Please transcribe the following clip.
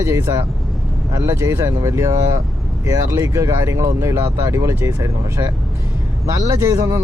നല്ല ചേസായിരുന്നു. വലിയ air leak കാര്യങ്ങളൊന്നും ഇല്ലാത്ത അടിപൊളി ചേസായിരുന്നു. പക്ഷേ നല്ല ചേസൊന്നും.